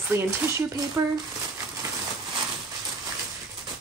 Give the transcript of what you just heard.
In tissue paper.